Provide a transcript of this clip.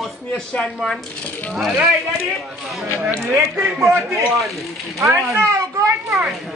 Nation, man. Alright, daddy. You think about it. I know, good man.